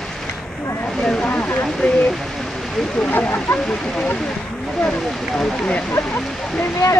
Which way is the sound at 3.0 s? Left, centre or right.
Left.